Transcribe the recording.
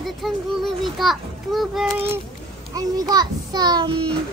The Tanghulu, we got blueberries and we got some.